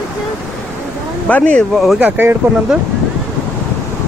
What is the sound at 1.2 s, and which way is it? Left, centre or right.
Speech, left.